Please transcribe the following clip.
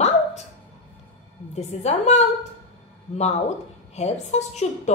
Mouth. This is our mouth. Mouth helps us to